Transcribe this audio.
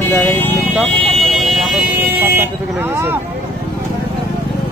मिल जाएगा ये क्लिप का। यहाँ पर 5-5 रुपये किलो ये सेब।